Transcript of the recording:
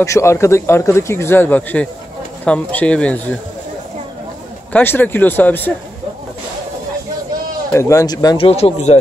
Bak şu arkadaki güzel bak şey. Tam şeye benziyor. Kaç lira kilosu abisi? Evet, bence o çok güzel.